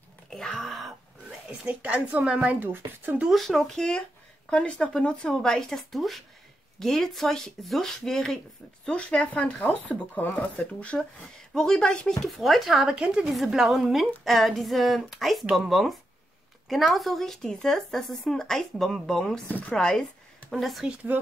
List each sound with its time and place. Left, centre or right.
0.3 s speech: centre
1.6 s a woman's voice: right
2.2 s speech: centre
3.3 s speech: centre
9.4 s speech: left
11.5 s speech: centre
12.2 s speech: centre